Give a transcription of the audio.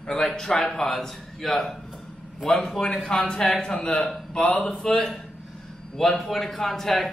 are like tripods. You got one point of contact on the ball of the foot, one point of contact.